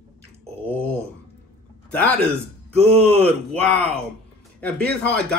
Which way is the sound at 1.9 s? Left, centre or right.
Centre.